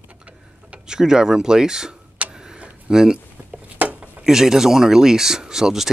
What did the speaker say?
Screwdriver in place, and then usually it doesn't want to release, so I'll just